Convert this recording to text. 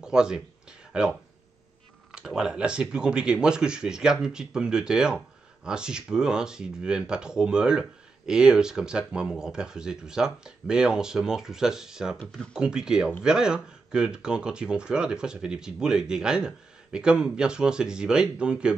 Croisés. Alors, voilà, là c'est plus compliqué. Moi, ce que je fais, je garde mes petites pommes de terre, hein, si je peux, hein, s'ils ne deviennent pas trop molles. Et c'est comme ça que moi, mon grand-père faisait tout ça. Mais en semence, tout ça, c'est un peu plus compliqué. Alors, vous verrez, hein, que quand ils vont fleurir, des fois, ça fait des petites boules avec des graines. Mais comme bien souvent, c'est des hybrides, donc.